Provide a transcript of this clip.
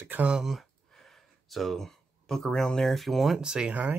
to come. So poke around there if you want, say hi.